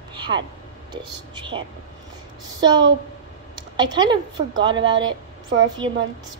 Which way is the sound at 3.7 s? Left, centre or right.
Centre.